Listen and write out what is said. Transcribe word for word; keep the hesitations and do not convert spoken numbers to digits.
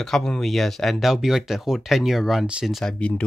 A couple more years, and that'll be like the whole ten year run since I've been doing.